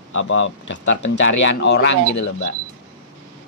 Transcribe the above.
Apa daftar pencarian orang gitu loh, Mbak.